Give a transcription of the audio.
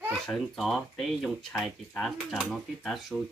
Thaum sawv ntxov peb yoo tshais ces tav tsam no twb tav su.